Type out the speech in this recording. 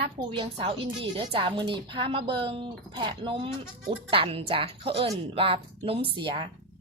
ภูเวียงสาวอินดี้เด้อจ้ามื้อนี้พามาเบิงแพะนมอุดตันจ้ะเขาเอิ้นว่านมเสีย